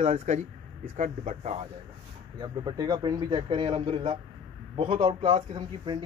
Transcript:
इसका जी इसका दुपट्टा आ जाएगा। ये आप दुपट्टे का प्रिंट भी चेक करें, अल्हम्दुलिल्लाह बहुत आउट क्लास किस्म की प्रिंटिंग।